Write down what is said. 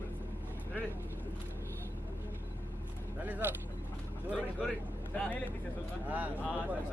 Ready. Sir.